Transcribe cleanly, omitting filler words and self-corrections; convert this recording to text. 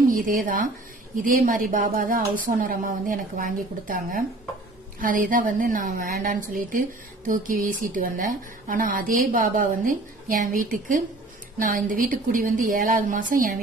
இதே தான், இதே மாதிரி பாபா தான் ஹவுஸ் ஓனர் அம்மா வந்து எனக்கு வாங்கி கொடுத்தாங்க. அதே தான் வந்து நான் வேண்டான்னு சொல்லிட்டு தூக்கி வீசிட்டு வந்தேன். ஆனால் அதே பாபா வந்து என் வீட்டுக்கு, நான் இந்த வீட்டுக்கு குடி வந்து 7வது மாதம் என்